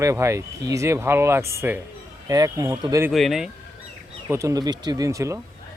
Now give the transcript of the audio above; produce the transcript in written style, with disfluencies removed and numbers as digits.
রে ভাই কি যে ভালো লাগছে, এক মুহূর্ত দেরি করি নেই, প্রচণ্ড বৃষ্টির দিন ছিল।